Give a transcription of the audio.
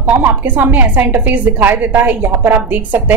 आपके सामने ऐसा इंटरफेस दिखाई देता है। यहाँ पर आप देख सकते